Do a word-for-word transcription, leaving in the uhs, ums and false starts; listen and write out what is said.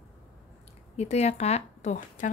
Gitu ya, Kak. Tuh, cakep.